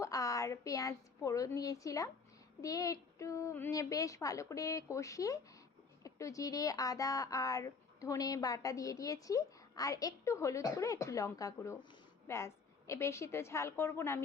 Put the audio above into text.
আর পেঁয়াজ ফোড়ন দিয়েছিলাম, দিয়ে একটু বেশ ভালো করে কষিয়ে একটু জিরে, আদা আর ধনে বাটা দিয়ে দিয়েছি, আর একটু হলুদ গুঁড়ো, একটু লঙ্কা গুঁড়ো, ব্যাস। বেশি তো ঝাল করবো না।